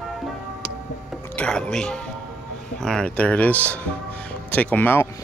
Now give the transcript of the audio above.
Golly. All right, there it is. Take them out.